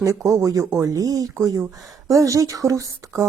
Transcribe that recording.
Соняшниковою олійкою лежить хрустка.